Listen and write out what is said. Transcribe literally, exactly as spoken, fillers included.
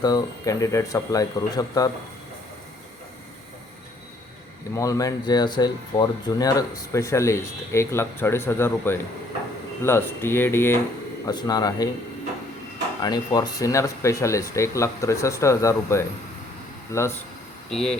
Candidates apply करू शकतात. इमॉल्युमेंट जे असेल, for junior specialist एक लाख चाळीस हजार रुपये plus T A D A असणार आहे आणि for senior specialist एक लाख त्रेसष्ट हजार रुपये plus T A.